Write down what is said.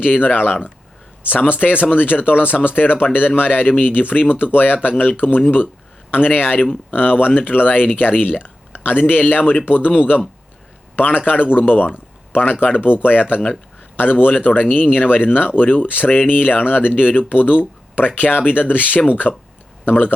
ചെയ്യുന്ന ഒരാളാണ്. സമസ്തയെ സംബന്ധിച്ചിടത്തോളം സമസ്തയുടെ പണ്ഡിതന്മാരാരും ഈ ജിഫ്രി മുത്തുക്കോയ തങ്ങൾക്ക് മുൻപ് അങ്ങനെ ആരും വന്നിട്ടുള്ളതായി എനിക്കറിയില്ല. അതിന്റെ എല്ലാം ഒരു പൊതുമുഖം പാണക്കാട് കുടുംബമാണ്. പാണക്കാട് പൂക്കോയ തങ്ങൾ അതുപോലെ തുടങ്ങി ഇങ്ങനെ വരുന്ന ഒരു ശ്രേണിയിലാണ് അതിന്റെ ഒരു പൊതു പ്രഖ്യാപിത ദൃശ്യമുഖം നമ്മൾ.